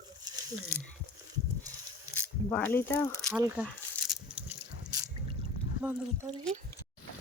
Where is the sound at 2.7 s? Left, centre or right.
Centre.